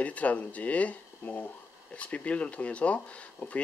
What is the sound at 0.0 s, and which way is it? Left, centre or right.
Speech, left.